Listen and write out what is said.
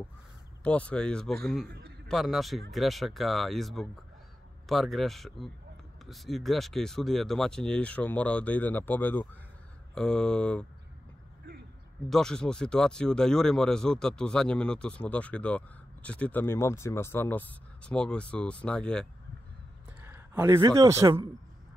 Posle i zbog par naših grešaka i zbog par greške i sudije, domaćin je išao, morao da ide na pobedu. Došli smo u situaciju da jurimo rezultat, u zadnjem minutu smo došli do, čestitam i momcima, stvarno smogli su snage. Ali video sam